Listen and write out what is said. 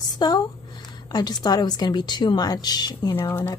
though. I just thought it was going to be too much, you know, and I